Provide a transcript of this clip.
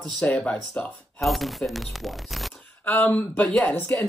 To say about stuff, health and fitness wise. But yeah, let's get into